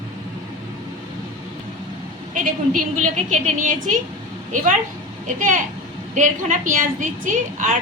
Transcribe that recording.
এই দেখুন ডিমগুলোকে কেটে নিয়েছি। এবার এতে দেড়খানা পেঁয়াজ দিচ্ছি আর